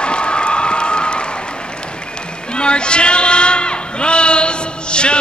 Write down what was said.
Marcella Rose.